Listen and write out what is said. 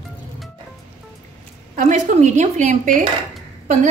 अब मैं इसको मीडियम फ्लेम पे 15